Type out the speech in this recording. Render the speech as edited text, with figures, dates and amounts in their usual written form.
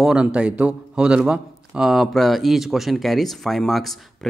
ಅಂತ ಇತ್ತು, ಹೌದಲ್ವಾ? Each question carries 5 marks.